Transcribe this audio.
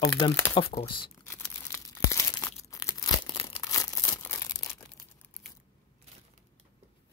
Of them, of course.